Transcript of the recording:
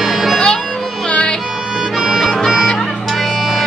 Oh my.